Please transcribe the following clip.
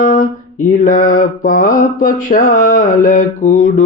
ఇలా పాపక్షాళకుడు.